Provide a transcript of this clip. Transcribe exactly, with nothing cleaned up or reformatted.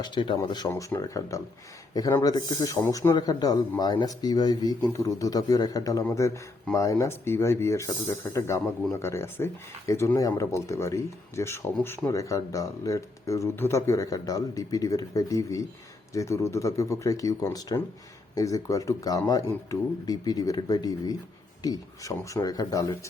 আসছে এটা আমাদের সমোষ্ণ রেখার ঢাল। এখানে আমরা দেখতেছি সমোষ্ণ রেখার ঢাল minus P by V, কিন্তু রুদ্ধতাপীয় রেখার ঢাল আমাদের minus P by V এর সাথে দেখো একটা গামা গুণ আকারে আছে। এজন্যই আমরা বলতে পারি যে সমোষ্ণ রেখার ঢালের রুদ্ধতাপীয় রেখার ঢাল DP divided by DV, যেহেতু রুদ্ধতাপীয় প্রক্রিয়ায় Q constant, is equal to gamma into dP divided by dV T, সমোষ্ণ রেখার ঢালের।